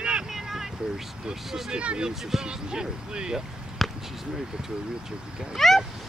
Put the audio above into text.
Her sister believes that she's married. Yeah. And she's married, but to a real jerky guy. So.